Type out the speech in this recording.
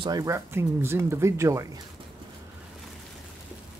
They wrap things individually.